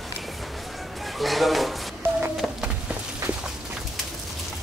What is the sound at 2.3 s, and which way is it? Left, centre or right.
Music, centre.